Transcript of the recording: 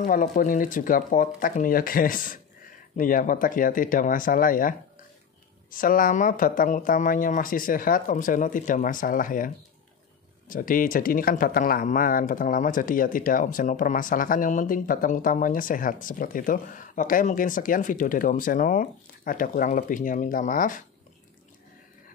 Walaupun ini juga potek nih ya guys. Nih ya potek ya, tidak masalah ya. Selama batang utamanya masih sehat, Om Seno tidak masalah ya. Jadi ini kan batang lama kan, batang lama, jadi ya tidak Om Seno permasalahkan, yang penting batang utamanya sehat seperti itu. Oke, mungkin sekian video dari Om Seno, ada kurang lebihnya minta maaf.